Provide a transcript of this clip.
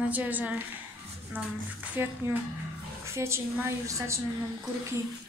Mam nadzieję, że nam w kwietniu, kwiecień, maj już zaczną nam kurki.